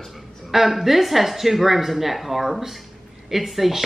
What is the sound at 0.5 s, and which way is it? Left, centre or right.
A woman's voice, centre.